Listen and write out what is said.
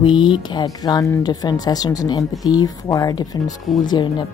We had run different sessions on empathy for different schools here in Nepal.